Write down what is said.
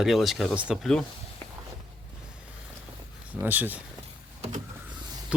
Горелочка розтоплю. Значить,